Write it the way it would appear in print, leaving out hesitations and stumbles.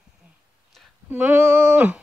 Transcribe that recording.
No.